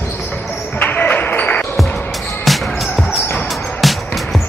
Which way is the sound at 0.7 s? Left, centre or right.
Left.